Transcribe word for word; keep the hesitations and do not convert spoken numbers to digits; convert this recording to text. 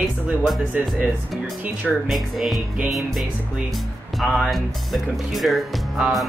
Basically what this is, is your teacher makes a game basically on the computer. Um,